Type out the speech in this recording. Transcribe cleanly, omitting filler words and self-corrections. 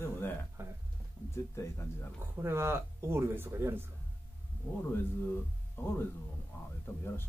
でもね、はい。絶対いい感じになる。これはオールウェイズとかでやるんですか？オールウェイズも、多分やらして。